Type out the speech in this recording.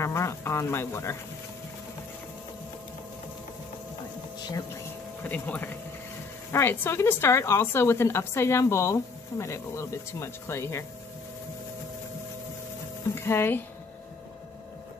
Camera on my water. I'm gently putting water. All right, so we're gonna start also with an upside down bowl. I might have a little bit too much clay here. Okay.